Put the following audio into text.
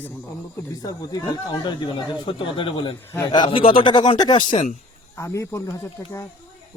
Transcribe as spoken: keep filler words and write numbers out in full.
আমরা তো বিচারপতি, খালি কাউন্টার দিবেন না, যেটা সত্য কথাটা বলেন। আপনি কত টাকা কন্ট্রাক্টে আসছেন? আমি পনেরো হাজার টাকা।